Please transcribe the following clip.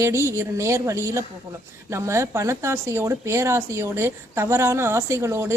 தேடி நேர் வழியில போகணும். நம்ம பணத்தாசையோடு, பேராசையோடு, தவறான ஆசைகளோடு.